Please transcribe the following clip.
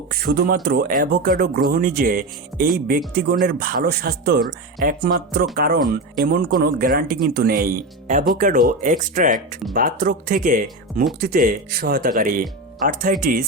শুধুমাত্র অ্যাভোকাডো গ্রহণই যে এই ব্যক্তিগণের ভালো স্বাস্থ্যর একমাত্র কারণ এমন কোনো গ্যারান্টি কিন্তু নেই। অ্যাভোকাডো এক্সট্র্যাক্ট বাতরোগ থেকে মুক্তিতে সহায়তাকারী। আর্থ্রাইটিস।